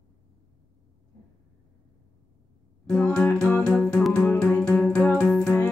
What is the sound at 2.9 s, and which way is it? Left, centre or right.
Music, centre.